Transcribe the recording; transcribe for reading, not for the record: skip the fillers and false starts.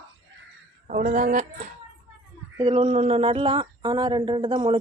அவ்வளோதாங்க. இதில் ஒன்று ஒன்று நடலாம், ஆனால் ரெண்டு ரெண்டு தான் முளை.